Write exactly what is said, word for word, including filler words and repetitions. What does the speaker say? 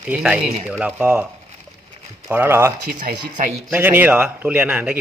ที่ใส่อีกเดี๋ยวเราก็ พอแล้วเหรอ ชีสใส่ชีสใส่อีก ได้แค่นี้เหรอ ทุเรียนอ่ะได้กี่